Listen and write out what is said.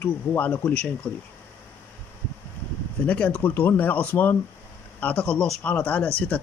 هو على كل شيء قدير. فإنك أنت قلتهن يا عثمان أعتق الله سبحانه وتعالى 6.